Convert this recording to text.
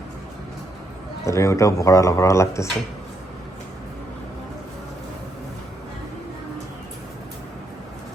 তাহলে ওটাও ভরা ভরা লাগতেছে।